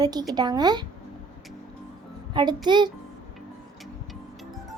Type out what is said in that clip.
வதக்கிக்கிட்டாங்க. அடுத்து.